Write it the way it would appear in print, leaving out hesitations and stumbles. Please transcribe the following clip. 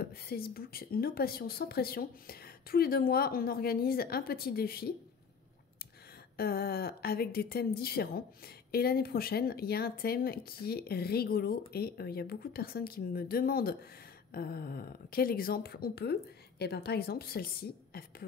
Facebook, Nos Passions sans pression. Tous les 2 mois, on organise un petit défi avec des thèmes différents. Et l'année prochaine, il y a un thème qui est rigolo et il y a beaucoup de personnes qui me demandent quel exemple on peut. Et bien par exemple, celle-ci, elle peut